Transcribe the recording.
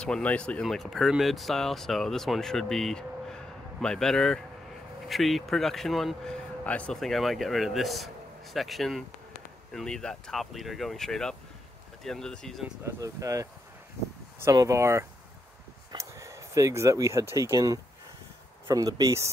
This one nicely in like a pyramid style, so this one should be my better tree production one. I still think I might get rid of this section and leave that top leader going straight up at the end of the season, so that's okay. Some of our figs that we had taken from the base.